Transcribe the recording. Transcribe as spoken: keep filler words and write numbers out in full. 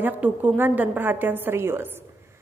Dukungan dan perhatian serius.